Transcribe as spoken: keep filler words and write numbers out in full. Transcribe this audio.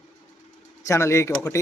Channel ఏకి ఒకటి.